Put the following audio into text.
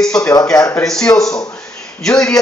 Esto te va a quedar precioso. Yo diría